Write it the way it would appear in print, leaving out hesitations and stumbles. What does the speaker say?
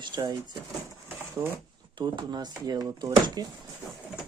Вміщається, то тут у нас є лоточки.